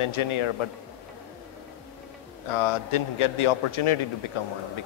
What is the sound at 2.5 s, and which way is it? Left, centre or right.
A man's voice, left.